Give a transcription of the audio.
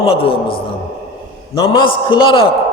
Alamadığımızdan, namaz kılarak.